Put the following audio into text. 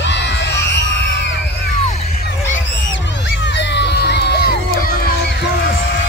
First.